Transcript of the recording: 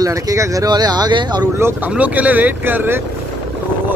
लड़के का घर वाले आ गए और उन लोग हम लोग के लिए वेट कर रहे। तो।